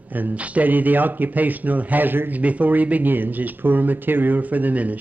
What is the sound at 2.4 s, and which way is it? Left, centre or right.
Speech, right.